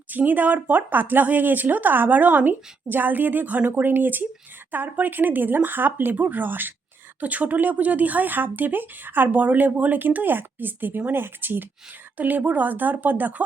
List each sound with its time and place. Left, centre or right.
0.1 s speech: right
3.8 s speech: right
7.2 s speech: right
12.1 s speech: right